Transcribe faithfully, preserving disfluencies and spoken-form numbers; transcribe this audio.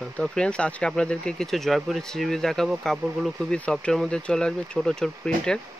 তো ফ্রেন্ডস, আজকে আপনাদেরকে কিছু জয়পুরি থ্রি পিস দেখাবো। কাপড়গুলো খুবই সফটের মধ্যে চলে আসবে, ছোট ছোট প্রিন্টের।